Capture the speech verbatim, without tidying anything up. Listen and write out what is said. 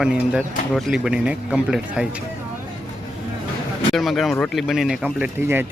ની અંદર રોટલી બનીને કમ્પ્લીટ થાય છે. ગરમા ગરમ રોટલી બનીને કમ્પ્લીટ થઈ જાય.